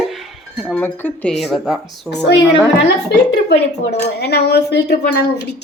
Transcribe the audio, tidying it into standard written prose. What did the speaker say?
நமக்கு தேவை தான். ஸோ ஸோ இதை நம்ம நல்லா ஃபில்டர் பண்ணி போடுவோம். ஏன்னா அவங்களுக்கு ஃபில்டர் பண்ணாமல் பிடிக்கும்.